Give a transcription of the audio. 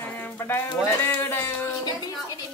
What?